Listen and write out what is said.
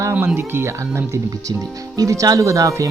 మందికి అన్నం తినిపించింది. ఇది చాలు కదా.